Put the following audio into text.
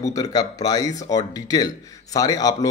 कबूतर का प्राइस और डिटेल सारे आप लोग।